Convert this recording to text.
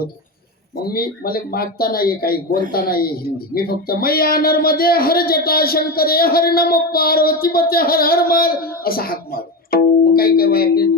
होतो. मग मी मला मागता नाही काही, बोलता नाही हिंदी. मी फक्त मैया नर्मदे हर जटा शंकरे हर नम पार्वती पते हर हर मार असा हाक मारू. मग काही काही बाया.